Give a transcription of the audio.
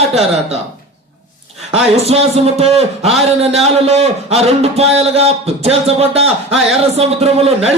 దాటారట. ఆ విశ్వాసముతో ఆరిన నేలలో ఆ రెండు పాయలుగా చేర్చబడ్డ ఆ ఎర్ర సముద్రములో.